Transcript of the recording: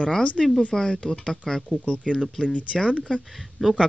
Разные бывают. Вот такая куколка-инопланетянка. Но, как